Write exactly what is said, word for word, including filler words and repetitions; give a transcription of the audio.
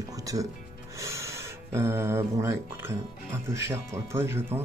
Écoute, euh, bon là, il coûte quand même un peu cher pour le pod, je pense.